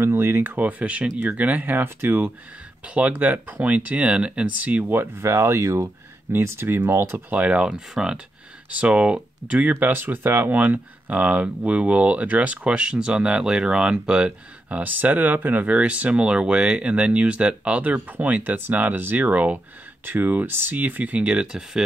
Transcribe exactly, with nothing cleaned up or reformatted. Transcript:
The leading coefficient, you're gonna have to plug that point in and see what value needs to be multiplied out in front. So do your best with that one. Uh, we will address questions on that later on, but uh, set it up in a very similar way and then use that other point that's not a zero to see if you can get it to fit.